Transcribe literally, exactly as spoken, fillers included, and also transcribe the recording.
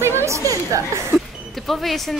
Tutaj mamy święta. Typowy jesienny.